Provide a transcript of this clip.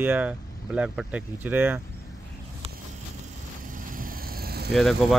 है, ब्लैक पट्टे खींच रहे हैं। ये देखो भाई।